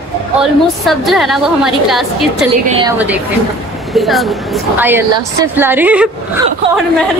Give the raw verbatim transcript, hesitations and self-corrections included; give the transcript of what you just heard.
Almost सब जो है ना वो हमारी क्लास के चले गए हैं, वो देखें सब। आई अल्लाह, सिर्फ लारे और मैं।